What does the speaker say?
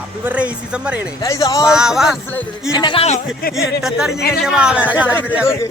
ഇവർ റേസിസം പറയണേ. ഇരുട്ടത്തറിഞ്ഞു കഴിഞ്ഞാൽ വാവേനെ കാണാൻ പറ്റില്ല.